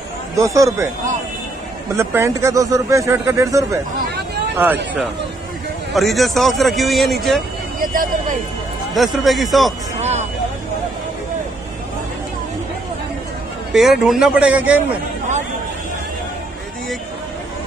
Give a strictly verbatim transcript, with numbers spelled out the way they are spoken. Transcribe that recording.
दो सौ रुपये, मतलब पैंट का दो सौ रुपये, शर्ट का डेढ़ सौ रुपये। अच्छा, और ये जो सॉक्स रखी हुई है नीचे, ये दस रुपए। दस रुपए की सॉक्स। हाँ। पेयर ढूंढना पड़ेगा क्या इनमें? हाँ जी। एक।